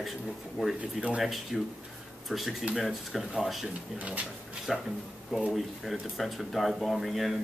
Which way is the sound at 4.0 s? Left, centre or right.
Right.